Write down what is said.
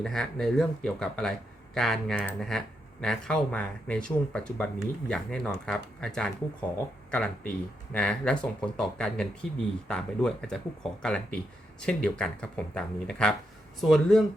นะฮะในเรื่องเกี่ยวกับอะไรการงานนะฮะนะเข้ามาในช่วงปัจจุบันนี้อย่างแน่นอนครับ อาจารย์ผู้ขอการันตีนะและส่งผลต่อการเงินที่ดีตามไปด้วย อาจารย์ผู้ขอการันตี เช่นเดียวกันครับผมตามนี้นะครับ ส่วนเรื่อง